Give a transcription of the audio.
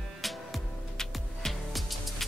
(no speech)